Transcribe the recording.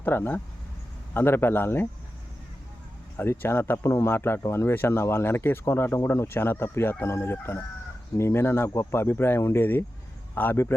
అన్న అందరి పిల్లల్ని. అది చాలా తప్పు నువ్వు మాట్లాడటం. అన్వేషణ వాళ్ళని వెనకేసుకొని రావడం కూడా నువ్వు చాలా తప్పు చేస్తున్నావు. నువ్వు చెప్తాను, నీ మీద నాకు గొప్ప అభిప్రాయం ఉండేది. ఆ అభిప్రాయం.